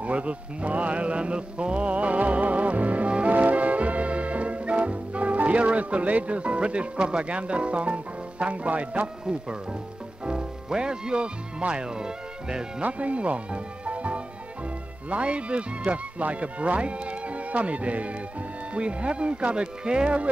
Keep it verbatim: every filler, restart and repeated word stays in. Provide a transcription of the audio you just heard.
With a smile and a song. Here is the latest British propaganda song sung by Duff Cooper. Where's your smile? There's nothing wrong. Life is just like a bright, sunny day. We haven't got a care.